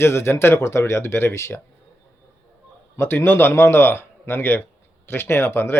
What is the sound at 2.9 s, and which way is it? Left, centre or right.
Speech, left.